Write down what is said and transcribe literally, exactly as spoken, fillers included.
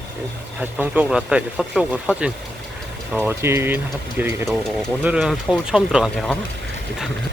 다시 동쪽으로 갔다 이제 서쪽으로 서진 서진 하기로. 오늘은 서울 처음 들어가네요. 일단은.